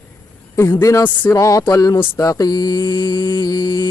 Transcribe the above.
ইহদিনাস সিরাতাল মুস্তাকিম।